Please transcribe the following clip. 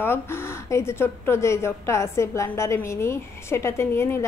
এই যে ছোট্ট যে জগটা আছে ব্লেন্ডারে মিনি, সেটাতে নিয়ে নিলাম।